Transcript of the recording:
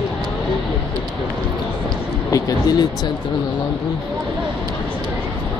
Пикадили, центъра на Лондон.